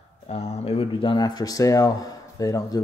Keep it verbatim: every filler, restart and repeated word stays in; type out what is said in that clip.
Um, it would be done after sale. They don't do